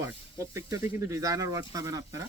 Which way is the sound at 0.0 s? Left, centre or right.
Centre.